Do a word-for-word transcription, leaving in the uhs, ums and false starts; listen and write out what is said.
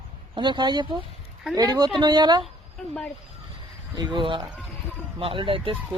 అందరు హాయ్ చెప్పు. ఏడికి పోతున్నావు ఇవాళ? ఇగో మా అల్లుడు అయితే స్కూల్.